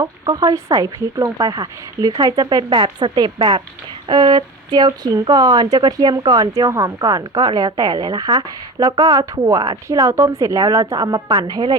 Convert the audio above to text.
ก็ค่อยใส่พริกลงไปค่ะ หรือใครจะเป็นแบบ step แบบ เจียวขิงก่อน เจียวกระเทียมก่อน เจียวหอมก่อนก็แล้วแต่เลยนะคะ แล้วก็ถั่วที่เราต้มเสร็จแล้วเราจะเอามาปั่นให้ละ